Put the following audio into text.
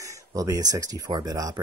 will be a 64-bit operating.